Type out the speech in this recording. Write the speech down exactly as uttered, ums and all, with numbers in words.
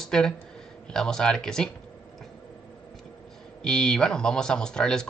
Le vamos a dar que sí. Y bueno, vamos a mostrarles.